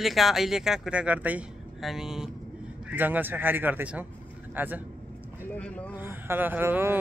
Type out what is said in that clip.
अहिलेका कुरा गर्दै हामी जङ्गल सफारी गर्दैछौँ आज। Hello hello. Hello hello.